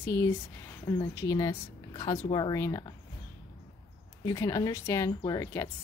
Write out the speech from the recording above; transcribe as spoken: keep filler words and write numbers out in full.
In the genus Casuarina. You can understand where it gets.